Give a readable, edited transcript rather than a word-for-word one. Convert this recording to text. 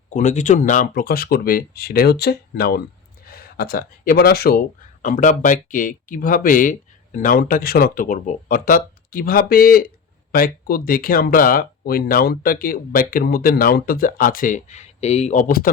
কোনো কিছুর নাম প্রকাশ করবে, সেটাই হচ্ছে নাউন। আচ্ছা, এবার আসো আমরা বাক্যে কিভাবে নাউনটাকে শনাক্ত করব, অর্থাৎ কিভাবে বাক্য দেখে আমরা ওই নাউনটাকে, বাক্যের মধ্যে নাউনটা যে আছে এই অবস্থান।